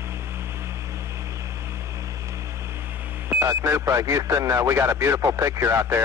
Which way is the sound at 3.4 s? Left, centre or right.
Right.